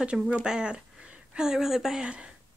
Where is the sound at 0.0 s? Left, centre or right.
Centre.